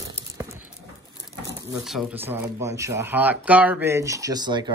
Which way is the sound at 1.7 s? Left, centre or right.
Centre.